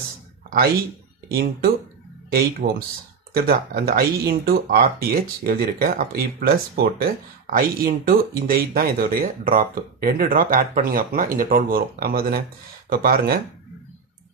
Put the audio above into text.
I into 8 ohms தெரியுதா? அந்த ஐ into ஆர்டிஹெச் எழுதியிருக்கேன். அப்போ ப்ளஸ் போட்டு ஐ இன்ட்டு இந்த 8 தான் இதோடைய ட்ராப்பு. ரெண்டு ட்ராப் ஆட் பண்ணிங்க அப்படின்னா இந்த 12 வரும். ஆமாம் தானே? இப்போ பாருங்கள்.